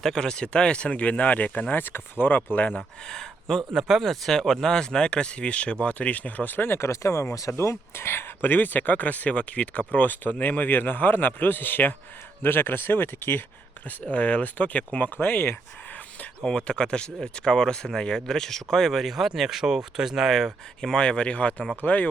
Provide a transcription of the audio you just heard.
Також розцвітає сангвінарія, канадська флора плена. Ну, напевно, це одна з найкрасивіших багаторічних рослин, яка росте в моєму саду. Подивіться, яка красива квітка, просто неймовірно гарна, плюс ще дуже красивий такий листок, як у маклеї. От така теж цікава рослина є. До речі, шукаю варігатний, якщо хтось знає і має варігатну маклею.